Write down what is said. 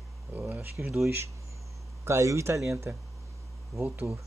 Eu acho que os dois. Caiu e Talenta. Voltou.